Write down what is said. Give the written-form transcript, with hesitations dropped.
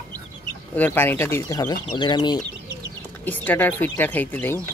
ওদের পানিটা দিতে হবে। ওদের আমি স্টার্টার ফিডটা খাইতে দেই।